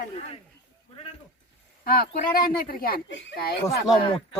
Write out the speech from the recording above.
हा, कुऱ्हाड आण नाही तर घ्या. काय बाबा. कसला मोठा.